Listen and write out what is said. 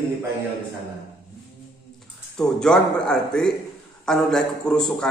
Dipanggil ke sana. Tuh John, berarti anu daek kukurusukan.